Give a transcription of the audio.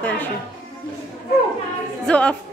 So auf.